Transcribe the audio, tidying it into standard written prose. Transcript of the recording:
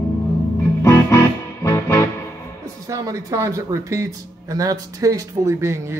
This is how many times it repeats, and that's tastefully being used.